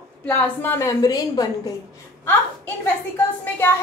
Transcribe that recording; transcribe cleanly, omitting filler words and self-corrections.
Plasma membrane बन गई। अब इन वेसिकल्स में क्या है?